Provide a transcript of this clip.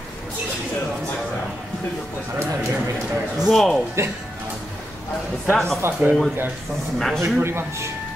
Whoa! Is that a forward smash? Pretty much.